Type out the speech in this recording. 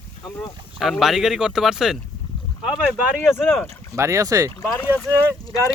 আমরা এখন বাড়ি গাড়ি করতে পারছেন? হ্যাঁ ভাই, বাড়ি আছে না? বাড়ি আছে? বাড়ি আছে, গাড়ি।